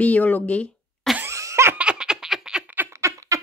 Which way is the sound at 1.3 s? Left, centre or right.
Right.